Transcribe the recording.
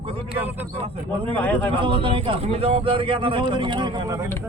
कधी बी जाऊ शकतो ना सर. तुम्ही जबाबदारी घेणार आहे का?